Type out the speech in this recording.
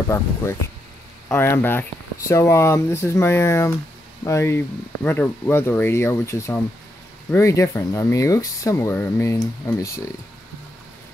Back real quick. Alright, I'm back. So, this is my weather radio, which is, very different. I mean, it looks similar. I mean, let me see.